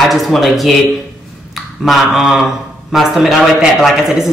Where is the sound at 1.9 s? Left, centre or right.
Centre.